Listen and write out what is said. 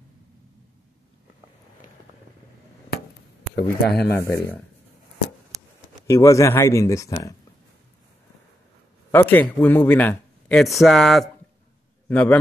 So we got him on video. He wasn't hiding this time. Okay, we're moving on. It's November.